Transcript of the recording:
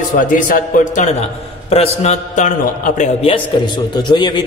સ્વાધ્યાય 7.3ના પ્રશ્ન 3નો આપણે અભ્યાસ કરીશું. તો જોઈએ.